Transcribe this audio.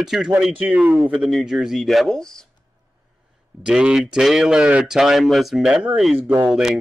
222 for the New Jersey Devils. Dave Taylor, Timeless Memories, Golding.